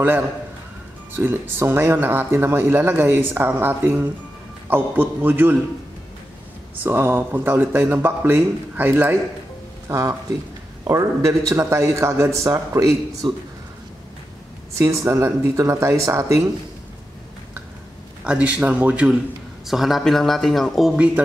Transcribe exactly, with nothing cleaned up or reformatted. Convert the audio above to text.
So, so ngayon, ang atin naman ilalagay is ang ating output module. So, uh, punta ulit tayo ng backplane, highlight, uh, okay. Or diretso na tayo kagad sa create. So, since na nandito na tayo sa ating additional module. So, hanapin lang natin ang O B.